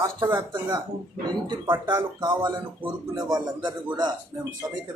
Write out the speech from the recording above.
రాష్ట్ర వ్యాప్తంగా ఇంటి పట్టాలు కావాలని కోరుకునే వాళ్ళందరినీ కూడా మేము.